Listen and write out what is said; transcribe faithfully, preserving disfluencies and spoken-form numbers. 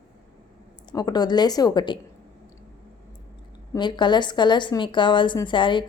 ఒకటి వదిలేసి ఒకటి. మీరు కలర్స్ కలర్స్ మీకు కావాల్సిన శారీ.